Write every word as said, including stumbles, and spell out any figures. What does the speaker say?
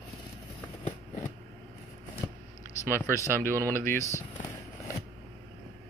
It's my first time doing one of these.